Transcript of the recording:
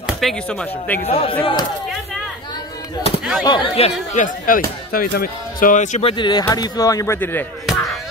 Thank you so much, sir. Thank you so much. Thank you. Oh, yes, Ellie, tell me. So it's your birthday today. How do you feel on your birthday today?